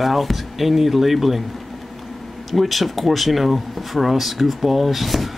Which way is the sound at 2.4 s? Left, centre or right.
Centre.